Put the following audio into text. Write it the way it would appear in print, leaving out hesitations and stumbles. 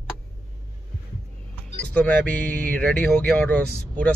दोस्तों मैं अभी रेडी हो गया और पूरा।